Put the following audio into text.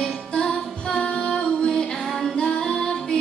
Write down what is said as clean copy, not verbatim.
The poet and the